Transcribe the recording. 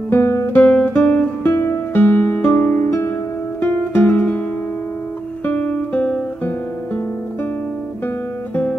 (no speech)